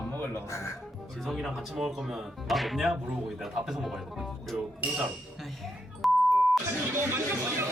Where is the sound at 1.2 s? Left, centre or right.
Centre.